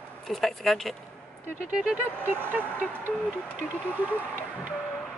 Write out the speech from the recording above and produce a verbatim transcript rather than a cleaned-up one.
Inspector Gadget.